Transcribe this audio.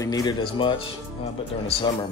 Need it as much, but during the summer,